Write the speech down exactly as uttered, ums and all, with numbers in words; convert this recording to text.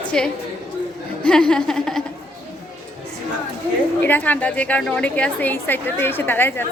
এরা ঠান্ডা, যে কারণে অনেকে আছে এই সাইডটাতে এসে দাঁড়ায় যাচ্ছে।